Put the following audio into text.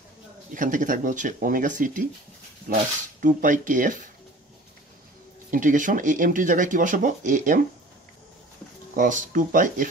এখান থেকে থাকবে হচ্ছে omega ct plus 2 pi k f integration, এই এম টির জায়গায় কি বসাবো? A m cos 2 pi f।